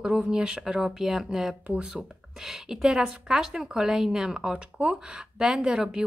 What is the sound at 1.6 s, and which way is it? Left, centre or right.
Speech, right.